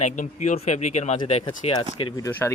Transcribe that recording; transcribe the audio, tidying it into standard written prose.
একদম পিওর ফ্যাব্রিকের মাঝে দেখাচ্ছি আজকের ভিডিও শাড়ি।